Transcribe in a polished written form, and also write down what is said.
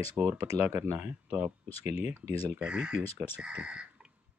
इसको और पतला करना है तो आप उसके लिए डीजल का भी यूज़ कर सकते हैं।